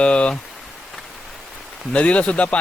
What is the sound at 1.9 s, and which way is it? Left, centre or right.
Speech, left.